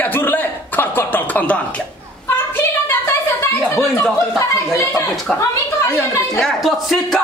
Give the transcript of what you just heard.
जुड़लै खरकटल खानदान के। कथी ल देतै से दै ये बनि जतै त खइहे त बैठ कर। हम ही कहलियै नहीं। तो सिक्का।